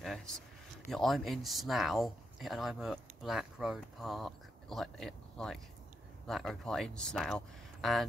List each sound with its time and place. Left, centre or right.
0.0 s speech: centre